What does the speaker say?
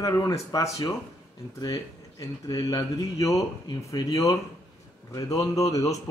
Haber un espacio entre el ladrillo inferior redondo de 2